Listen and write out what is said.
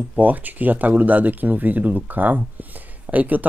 Suporte que já tá grudado aqui no vidro do carro. Aí o que eu